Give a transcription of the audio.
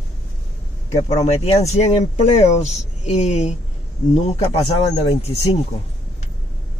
Que prometían 100 empleos y nunca pasaban de 25.